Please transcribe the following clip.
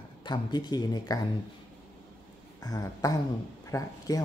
ทำพิธีในการ ตั้งพระแก้ว